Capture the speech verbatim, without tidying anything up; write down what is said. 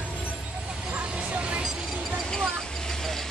Habis sungai di Banua.